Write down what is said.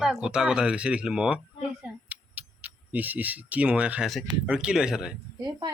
গোটা গোটা হৈ গৈছে দেখিলি মহ। ইচ ইচ, কি মহে খাই আছে। আৰু কি লৈ আহিছা তই?